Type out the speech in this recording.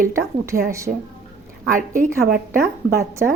তেলটা উঠে আসে। আর এই খাবারটা বাচ্চা।